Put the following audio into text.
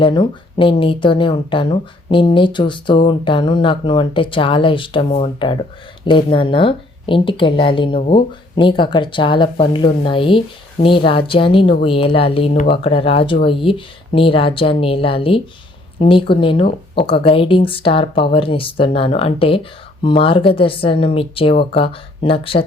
నేను నీతోనే ఉంటాను, నిన్నే చూస్తూ ఉంటాను, నాకు నువ్వంటే చాలా ఇష్టము అంటాడు. లేదు నాన్న, ఇంటికి వెళ్ళాలి నువ్వు, నీకు అక్కడ చాలా పనులు ఉన్నాయి, నీ రాజ్యాన్ని నువ్వు ఏలాలి, నువ్వు అక్కడ రాజు అయ్యి నీ రాజ్యాన్ని ఏలాలి. నీకు నేను ఒక గైడింగ్ స్టార్ పవర్ని ఇస్తున్నాను, అంటే మార్గదర్శనం ఇచ్చే ఒక నక్షత్ర.